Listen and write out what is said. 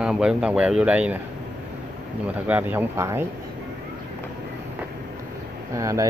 Bữa chúng ta quẹo vô đây nè, nhưng mà thật ra thì không phải. Đây.